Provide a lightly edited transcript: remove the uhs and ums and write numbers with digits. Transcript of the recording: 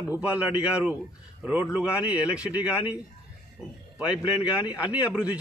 భూపాల్ రెడ్డి గారు రోడ్లు కానీ, ఎలక్ట్రిసిటీ కానీ, పైప్ లైన్ కానీ అన్నీ అభివృద్ధి.